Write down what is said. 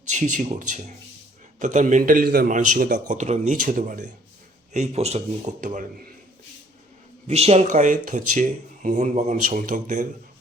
ছি ছি করছে। তা তার মেন্টালিটি, তার মানসিকতা কতটা নিচ হতে পারে, এই পোস্টটা তিনি করতে পারেন। বিশাল কায়েত হচ্ছে মোহনবাগান সমর্থকদের।